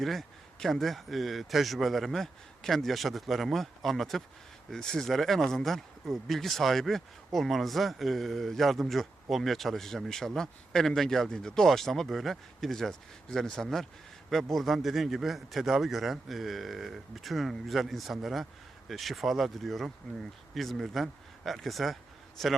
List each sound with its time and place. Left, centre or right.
0.0 s speech: centre